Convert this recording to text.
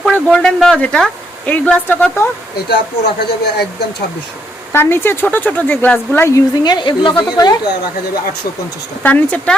উপরে গোল্ডেন দেওয়া যেটা, এই গ্লাসটা কত? এটা আপু রাখা যাবে একদম 2600। তার নিচে ছোট ছোট যে গ্লাসগুলো ইউজিং এর, এগুলো কত করে? এটা রাখা যাবে 850 টাকা। তার নিচেরটা?